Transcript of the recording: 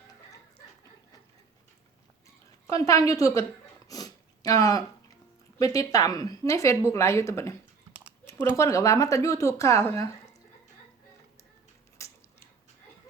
คนทาง YouTube ก็ ไปติดตามใน Facebook หลายอยู่แต่บัดนี้ ผู้ลางคนก็ว่ามาแต่ YouTube ค่ะเพิ่นนะ